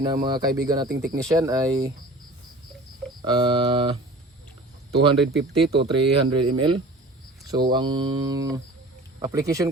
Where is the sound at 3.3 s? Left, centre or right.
Centre.